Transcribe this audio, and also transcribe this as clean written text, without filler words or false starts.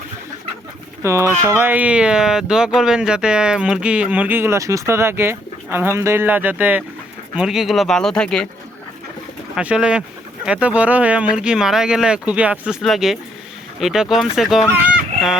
তো সবাই দোয়া করবেন যাতে মুরগিগুলো সুস্থ থাকে, আলহামদুলিল্লাহ, যাতে মুরগিগুলো ভালো থাকে। আসলে এত বড় হয়ে মুরগি মারা গেলে খুবই আফসোস লাগে। এটা কমসে কম।